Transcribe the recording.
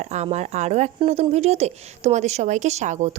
আমার আরও একটা নতুন ভিডিওতে তোমাদের সবাইকে স্বাগত।